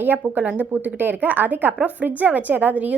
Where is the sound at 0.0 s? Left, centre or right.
Right.